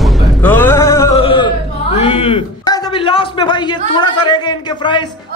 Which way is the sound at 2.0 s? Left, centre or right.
Left.